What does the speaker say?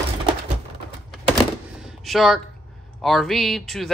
Shark RV